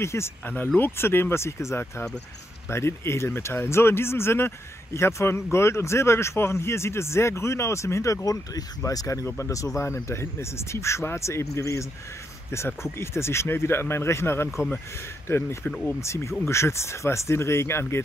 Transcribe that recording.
Ist, analog zu dem, was ich gesagt habe, bei den Edelmetallen. So, in diesem Sinne, ich habe von Gold und Silber gesprochen. Hier sieht es sehr grün aus im Hintergrund. Ich weiß gar nicht, ob man das so wahrnimmt. Da hinten ist es tiefschwarz eben gewesen. Deshalb gucke ich, dass ich schnell wieder an meinen Rechner rankomme, denn ich bin oben ziemlich ungeschützt, was den Regen angeht.